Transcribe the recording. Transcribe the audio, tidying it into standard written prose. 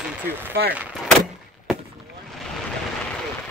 2, fire.